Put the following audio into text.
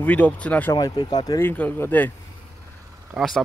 Un video puțin așa mai pe Caterinca, că de asta.